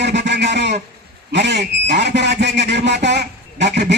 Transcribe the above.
భద్రం గారు మరి భారత రాజ్యాంగ నిర్మాత డాక్టర్.